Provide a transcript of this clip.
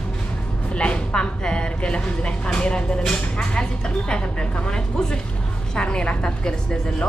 ብፍላይ ፓምፐር ገለ ከምዚ ናይ ካሜራ ገለ መተሓሓዚ ጥርንፍ እያ ተብለልካ፣ ምክንያቱ ብዙሕ ሻርኔላታት ገለ ስለ ዘለዎ።